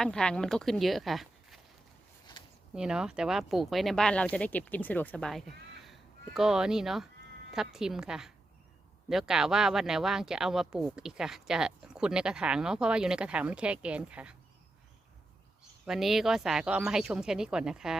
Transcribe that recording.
างทางมันก็ขึ้นเยอะค่ะ นี่เนาะแต่ว่าปลูกไว้ในบ้านเราจะได้เก็บกินสะดวกสบายค่ะ แล้วก็นี่เนาะทับทิมค่ะ เดี๋ยวกะว่าวันไหนว่างจะเอามาปลูกอีกค่ะ จะขุดในกระถางเนาะเพราะว่าอยู่ในกระถางมันแค่แกนค่ะ วันนี้ก็สาก็เอามาให้ชมแค่นี้ก่อนนะคะ